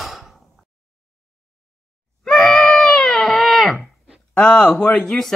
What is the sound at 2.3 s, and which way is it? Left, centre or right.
Screaming, centre.